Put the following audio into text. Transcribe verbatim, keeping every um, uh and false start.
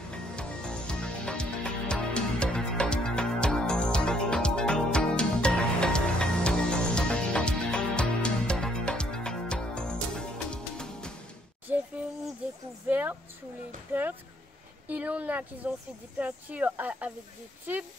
J'ai fait une découverte sur les peintres. Il y en a qui ont fait des peintures avec des tubes.